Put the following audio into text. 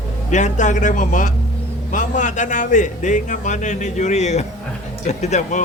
Dia hantar kedai mamak. Mamak tak nak ambil. Dia ingat mana ni curi ke. Saya tak mau.